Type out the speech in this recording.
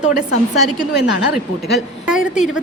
സംസാരിക്കുന്നുവെന്നാണ് റിപ്പോർട്ടുകൾ. 2020.